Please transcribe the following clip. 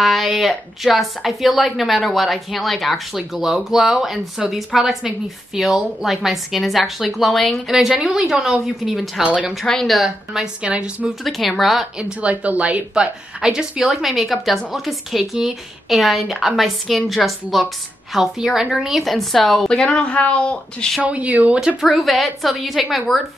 I feel like no matter what, I can't like actually glow glow. And so these products make me feel like my skin is actually glowing. And I genuinely don't know if you can even tell. Like I'm trying to, my skin, I just moved the camera into like the light, but I just feel like my makeup doesn't look as cakey and my skin just looks healthier underneath. And so like, I don't know how to show you to prove it so that you take my word